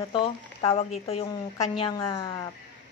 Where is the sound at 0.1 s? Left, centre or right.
Centre.